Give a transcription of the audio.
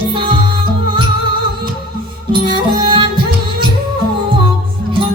สอง งามทั้งรูปทั้ง